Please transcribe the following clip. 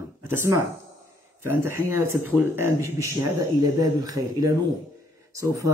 أتسمع؟ فأنت حين تدخل الآن بالشهادة إلى باب الخير، إلى نور، سوف.